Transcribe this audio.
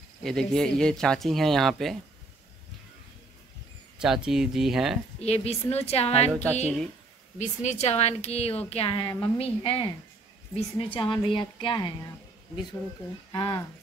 ये देखिए, ये चाची हैं यहाँ पे, चाची जी हैं। ये विष्णु चौहान की, विष्णु चौहान की वो क्या है, मम्मी है। विष्णु चौहान भैया क्या है आप? विष्णु के। हाँ।